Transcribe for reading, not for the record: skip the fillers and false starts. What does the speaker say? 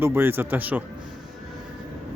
Подобається те, що.